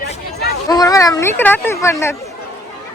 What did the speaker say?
બરોબર, આમ નીકળાતું પણ નથી.